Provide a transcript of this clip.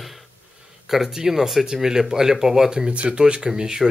Картина с этими аляповатыми цветочками еще.